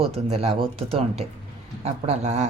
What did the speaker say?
పోతుంది ఇలా ఒత్తుతూ ఉంటే. అప్పుడు అలా.